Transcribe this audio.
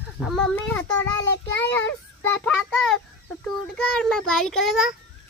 और मम्मी हथौड़ा लेके आई और उस पर फेंका, टूट गया और मैं बाहर निकल गया।